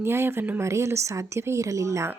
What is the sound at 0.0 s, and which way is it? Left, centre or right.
Speech, right.